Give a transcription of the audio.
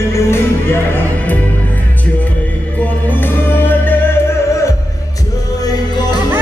Núi nhà trời còn mưa đêm, trời còn.